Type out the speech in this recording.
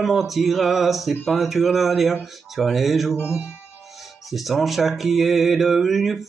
Mentira, c'est peinture indien sur les joues. C'est son chat qui est devenu.